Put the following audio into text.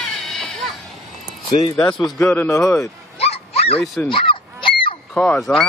See, that's what's good in the hood. Racing cars. I